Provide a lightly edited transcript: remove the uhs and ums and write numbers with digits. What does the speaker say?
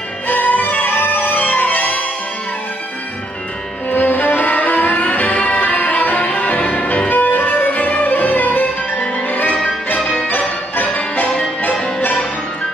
(no speech)